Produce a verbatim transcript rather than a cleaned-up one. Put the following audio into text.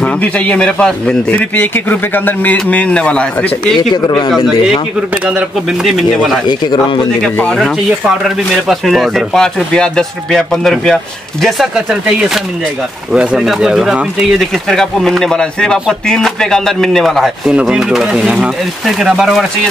बिंदी चाहिए मेरे पास, सिर्फ एक एक रुपए के अंदर मिलने वाला है। सिर्फ एक एक रुपए के अंदर, एक एक रुपए के अंदर आपको बिंदी मिलने वाला है। एक एक रुपए में बिंदी। पाउडर चाहिए, पाउडर भी मेरे पास मिल जाएगा, पाँच रुपया, दस रुपया, पंद्रह रुपया, जैसा कचरा चाहिए ऐसा मिल जाएगा। वैसा मिल जाएगा। चाहिए देखिए इस तरह का आपको मिलने वाला है, सिर्फ आपको तीन रुपए के अंदर मिलने वाला है। तीन रुपए में जोड़ा। इस तरह के रबर वबर चाहिए।